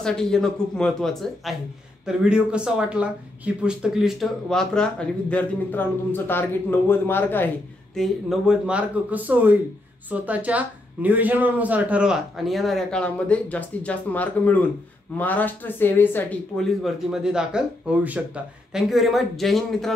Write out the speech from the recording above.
साठी येणं खूप महत्त्वाचं आहे. तर व्हिडिओ कसा वाटला, ही पुस्तक लिस्ट वापरा आणि विद्यार्थी मित्रांनो, तुमचं टार्गेट 90 मार्क आहे, ते 90 मार्क कसं होईल स्वतःच्या नियोजनानुसार ठरवा आणि येणाऱ्या काळामध्ये जास्तीत जास्त मार्क मिळवून महाराष्ट्र सेवेसाठी पोलीस भरतीमध्ये दाखल होऊ शकता. Thank you very much. जय हिंद मित्रांनो.